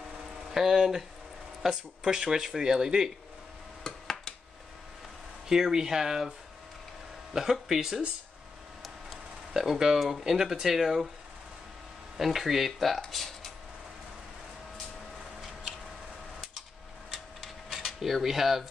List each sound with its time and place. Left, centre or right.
0.5 s speech: centre
3.8 s a sound: centre
5.5 s speech: centre
7.6 s speech: centre
9.5 s speech: centre
12.2 s speech: centre
17.6 s a sound: centre